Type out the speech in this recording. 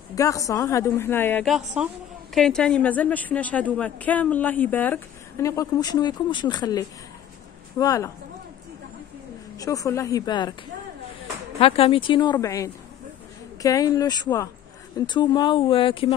Garçon، هادو هنايا garçon. كاين تاني مازال ما شفناش هادوما كامل، الله يبارك. راني نقول لكم واش نوريكم واش نخلي. Voilà، شوفوا الله يبارك، هكا 240. كاين le choix نتوما وكيما.